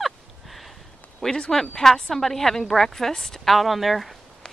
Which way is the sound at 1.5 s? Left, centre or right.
Centre.